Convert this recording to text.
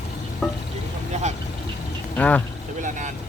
ทำยาก ใช้เวลานาน